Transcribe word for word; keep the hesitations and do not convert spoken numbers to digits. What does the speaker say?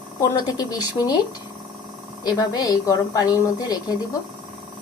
পনেরো থেকে বিশ মিনিট এভাবে এই গরম পানির মধ্যে রেখে দিব।